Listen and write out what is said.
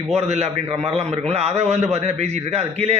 போகிறது இல்லை அப்படின்ற மாதிரிலாம் இருக்கும்ல, அதை வந்து பார்த்தீங்கன்னா பேசிகிட்டு இருக்கு. அது கீழே.